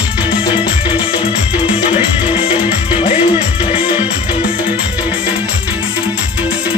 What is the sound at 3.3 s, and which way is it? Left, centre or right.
Music, centre.